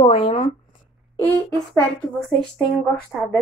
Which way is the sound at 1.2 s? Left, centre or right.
Centre.